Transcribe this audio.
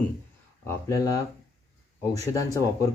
आपल्याला औषधांचा वापर.